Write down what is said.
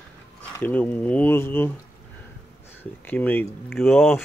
Esse aqui é meu musgo. Esse aqui é meu.